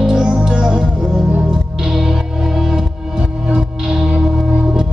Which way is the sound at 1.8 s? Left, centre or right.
Centre.